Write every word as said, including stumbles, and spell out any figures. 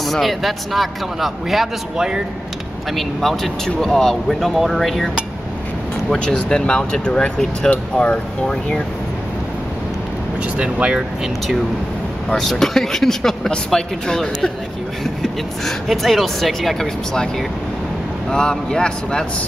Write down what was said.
It, that's not coming up. We have this wired, I mean mounted to a window motor right here, which is then mounted directly to our horn here, which is then wired into our circuit spike controller. A spike controller, thank you. It's it's eight oh six, you gotta cut me some slack here. Um, yeah, so that's